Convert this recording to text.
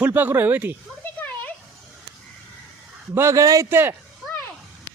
फुलपाखरू आहे होय ती. मग ते काय आहे? बगळा इथं. होय.